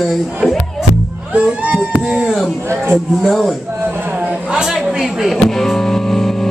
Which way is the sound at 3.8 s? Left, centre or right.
Right.